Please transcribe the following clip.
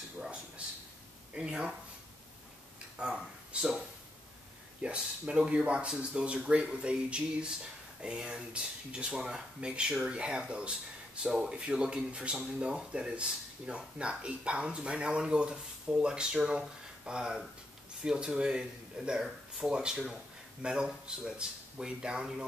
Super awesomeness. Anyhow, so yes, metal gearboxes, those are great with AEGs, and you just want to make sure you have those. So if you're looking for something though that is, you know, not 8 pounds, you might not want to go with a full external feel to it, and their full external metal, so that's weighed down, you know.